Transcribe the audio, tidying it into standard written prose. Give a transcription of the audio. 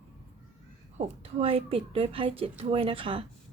6ถ้วยปิดด้วยไพ่7ถ้วยนะคะ